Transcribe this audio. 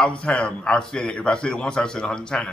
All the time. I said it. If I said it once, I said it 100 times.